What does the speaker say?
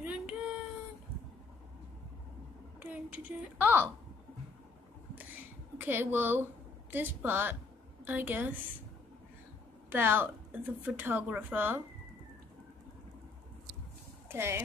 Oh! Okay, well, this part, I guess, about the photographer. Okay.